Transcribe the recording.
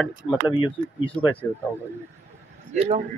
मतलब इशू कैसे होता होगा ये?